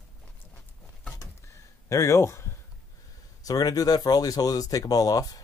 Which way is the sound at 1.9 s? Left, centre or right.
Left.